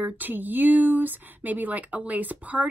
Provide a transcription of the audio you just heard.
To use, maybe like a lace party.